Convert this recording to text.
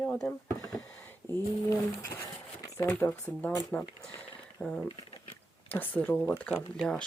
Один. І це антиоксидантна сироватка для